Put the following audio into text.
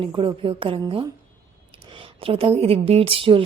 కూడా ఉపయోగకరంగా. తర్వాత ఇది బీడ్స్ జ్యువెలరీ.